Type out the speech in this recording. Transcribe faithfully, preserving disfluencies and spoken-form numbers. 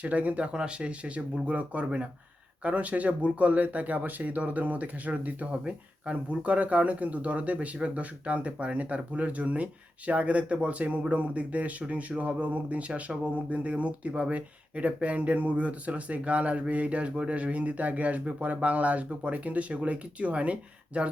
সেটা কিন্তু এখন আর সেই সে সে ভুলগুলো করবে না। কারণ সে সে ভুল করলে তাকে আবার সেই দরদের মধ্যে খেসারত দিতে হবে। কারণ ভুল করার কারণে কিন্তু দরদে বেশিরভাগ দর্শক টানতে পারেনি তার ভুলের জন্যই। সে আগে থাকতে বলছে এই মুভিটা অমুক দিক দিয়ে শুটিং শুরু হবে, অমুক দিন শেষ হবে, অমুক দিন থেকে মুক্তি পাবে, এটা pan Indian movie হতে চলেছে, গান আসবে, এইটা আসবে, ওইটা আসবে, হিন্দিতে আগে আসবে, পরে বাংলা আসবে, পরে কিন্তু সেগুলো কিচ্ছু হয়নি। যার।